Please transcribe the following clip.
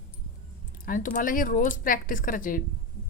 आणि तुम्हाला ही रोज प्रॅक्टिस करायची.